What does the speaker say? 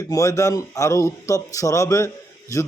ময়দান আরও উত্তাপ ছড়াবে।